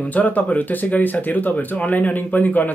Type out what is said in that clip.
हुन्छ। र तपाईहरु त्यसै गरी साथीहरु तपाईहरु चाहिँ अनलाइन अर्निङ पनि गर्न।